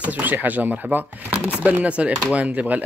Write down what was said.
خصاتو شي حاجة مرحبا. بالنسبة للناس الاخوان اللي بغى.